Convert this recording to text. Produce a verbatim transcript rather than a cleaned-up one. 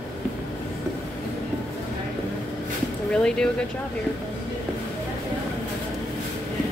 They really do a good job here.